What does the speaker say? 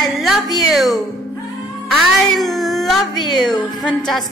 I love you. I love you. Fantastic.